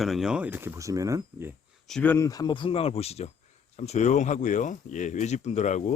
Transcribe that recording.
이렇게 보시면은 예, 주변 한번 풍광을 보시죠. 참 조용하고요. 예, 외집분들하고.